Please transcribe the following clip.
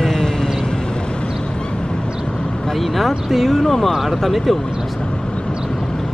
がいいなっていうのは、まあ改めて思いました。